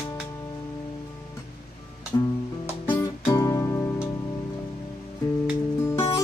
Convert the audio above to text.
(no speech)